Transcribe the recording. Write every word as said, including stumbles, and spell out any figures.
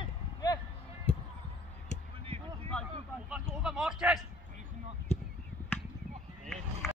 Over, over Marcus!